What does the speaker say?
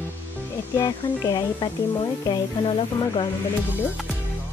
এতিয়া এখন কেৰাহী পাতি মই কেৰাহীখন অলপ সময় গৰম হ'বলৈ দিলোঁ।